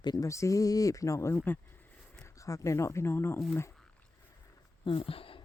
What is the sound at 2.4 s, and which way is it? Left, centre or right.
Speech, left.